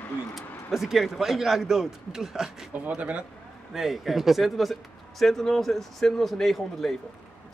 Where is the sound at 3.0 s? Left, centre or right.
Right.